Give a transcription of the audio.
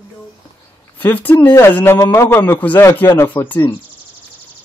15 years na mama yako amekuzaa akiwa na 14.